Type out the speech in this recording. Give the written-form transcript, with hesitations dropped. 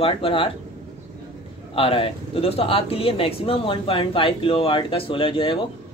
वाट per hour आ रहा है। तो दोस्तों आपके लिए maximum 1.5 kilo watt का सोलर जो है वो